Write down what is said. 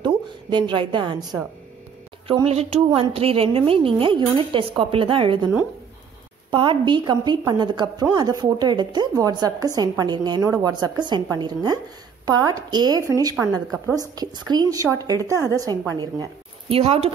2, then write the answer. Roman letter 2, 1, 3 ரெண்டுமே நீங்கள் unit test காப்பியில் தான் எழுதணும். Part B complete பண்ணதுக்கப்புறம் அதை ஃபோட்டோ எடுத்து வாட்ஸ்அப்க்கு சென்ட் பண்ணிடுங்க. என்னோட வாட்ஸ்அப்க்கு சென்ட் பண்ணிடுங்க. Part A finish பண்ணதுக்கப்புறம் ஸ்க்ரீன்ஷாட் எடுத்து அதை சென்ட் பண்ணிடுங்க. You have to.